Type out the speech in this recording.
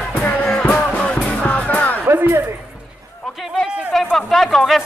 Vas-y, Yannick. Au Québec, c'est important qu'on reste.